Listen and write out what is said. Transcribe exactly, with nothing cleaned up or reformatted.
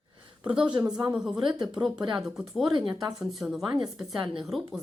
Продовжуємо з вами говорити про порядок утворення та функціонування спеціальних груп у